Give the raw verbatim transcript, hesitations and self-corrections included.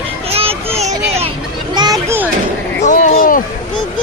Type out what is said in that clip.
ओहो।